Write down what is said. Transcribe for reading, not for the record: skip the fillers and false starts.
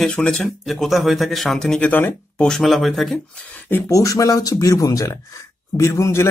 শুনেছেন যে কোথায় হয়ে থাকে? শান্তিনিকেতনে পৌষ মেলা হয়ে থাকে। এই পৌষ মেলা হচ্ছে বীরভূম জেলায়। বীরভূম জেলা।